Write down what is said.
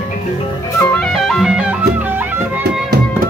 (no speech)